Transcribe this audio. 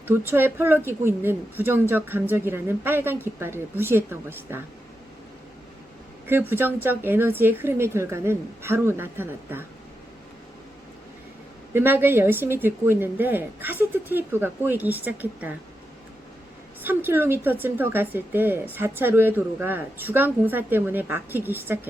도처에 펄럭이고 있는 부정적 감정이라는 빨간 깃발을 무시했던 것이다. 그 부정적 에너지의 흐름의 결과는 바로 나타났다. 음악을 열심히 듣고 있는데 카세트 테이프가 꼬이기 시작했다. 3km쯤 더 갔을 때 4차로의 도로가 주간 공사 때문에 막히기 시작했다.